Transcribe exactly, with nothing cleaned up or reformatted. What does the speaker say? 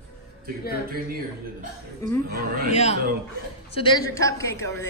Took it thirteen years, didn't it? Mm-hmm. All right. Yeah. So, So there's your cupcake over there.